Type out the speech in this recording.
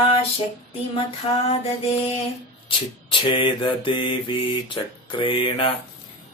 ಶಕ್ತಿಮಥಾ ದದೆ. ಛಿಚ್ಛೇದ ದೇವಿ ಚಕ್ರೇಣ.